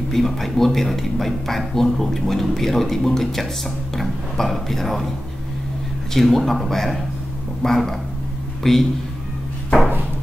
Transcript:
2 24 ភាគរយទី3 84 រួមជាមួយនឹងភាគរយទី4គឺ77%។ ជីល្មួត10 level បាល់បាទ2។